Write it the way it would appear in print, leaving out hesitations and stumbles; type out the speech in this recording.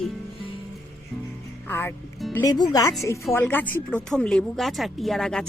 আর লেবু গাছ, এই ফল গাছই প্রথম লেবু গাছ আর পেয়ারা গাছ।